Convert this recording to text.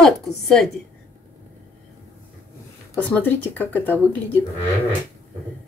Сзади. Посмотрите, как это выглядит.